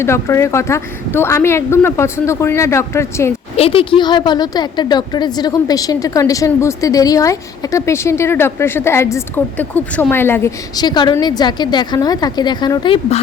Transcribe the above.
ডক্টরের কথা। তো আমি একদম না পছন্দ করি না ডক্টর চেঞ্জ। এতে কি হয় বলো তো, একটা ডক্টরের যেরকম পেশেন্টের কন্ডিশন বুঝতে দেরি হয়, একটা পেশেন্টেরও ডক্টরের সাথে অ্যাডজাস্ট করতে খুব সময় লাগে। সে কারণে যাকে দেখানো হয় তাকে দেখানোটাই ভালো।